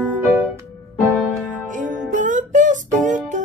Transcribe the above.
In